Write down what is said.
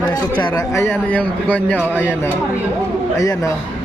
Yung kutsara. Ayan yung konyo. Ayan o. Ayan o.